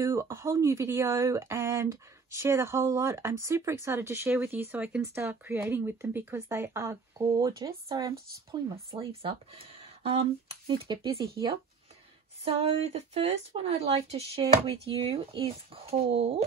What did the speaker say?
A whole new video and share the whole lot. I'm super excited to share with you so I can start creating with them because they are gorgeous. Sorry, I'm just pulling my sleeves up. Need to get busy here. So the first one I'd like to share with you is called